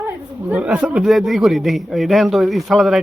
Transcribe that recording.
আচ্ছা, ই করি দেখি, এই দেখেন তো এই সালাদের।